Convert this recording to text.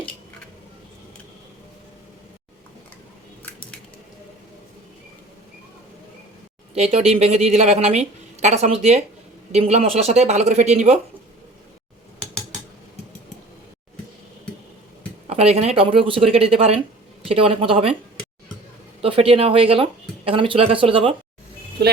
এই তো ডিম ভেঙে দিয়ে দিলাম। এখন আমি কাঁটা চামচ দিয়ে ডিমগুলো মশলার সাথে ভালো করে ফেটিয়ে নিব। আপনারা এখানে টমেটো কুচি করে কেটে দিতে পারেন, সেটা অনেক মজা হবে। তো ফেটিয়ে নেওয়া হয়ে গেল। এখন আমি চুলার কাছে চলে যাব। চুলা।